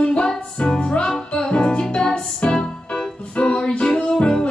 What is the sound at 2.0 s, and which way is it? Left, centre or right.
Music, centre.